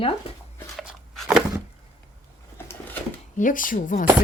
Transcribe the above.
Якщо вас